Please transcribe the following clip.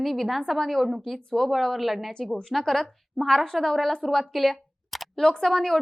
विधानसभा निवडणुकीत स्वबळावर लढण्याची घोषणा करत महाराष्ट्र दौऱ्याला सुरुवात केली आहे. लोकसभा.